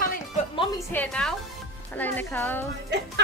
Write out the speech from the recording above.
Challenge, but Mommy's here now. Hello, Nicole.